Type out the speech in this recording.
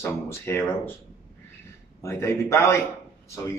Song was Heroes by David Bowie. So you